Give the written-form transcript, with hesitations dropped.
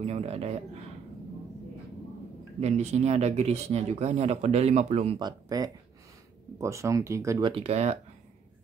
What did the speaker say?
Udah ada ya. Dan di sini ada grease-nya juga. Ini ada kode 54P0323 ya.